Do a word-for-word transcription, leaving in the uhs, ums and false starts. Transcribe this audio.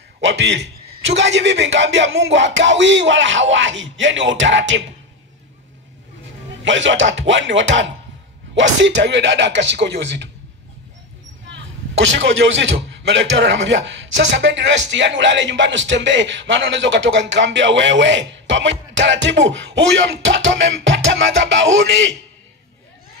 Wa pili, mchungaji vipi? Nikamwambia Mungu hakawi wala hawahi, yeye ni wa utaratibu. Mwezi wa tatu, wa nne, wa tano, wa sita, yule dada akashika ujauzito. Kushika ujauzito, madaktari wanamwambia sasa bed rest, yani ulale nyumbani usitembee, maana unaweza ukatoka. Nikamwambia wewe, pamoja na taratibu, huyo mtoto amempata madhabahuni.